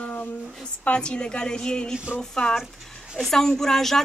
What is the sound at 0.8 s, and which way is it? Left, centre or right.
Speech, centre.